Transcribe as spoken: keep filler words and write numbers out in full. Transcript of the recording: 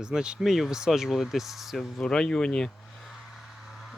Значить, ми його висаджували десь в районі.